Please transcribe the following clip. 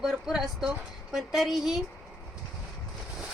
भरपूर असतो, पण तरीही.